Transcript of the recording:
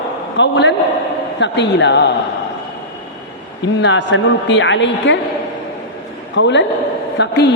கௌலன் தகீலா. இன்னா சனுல்கி அலைக்க கௌலன்.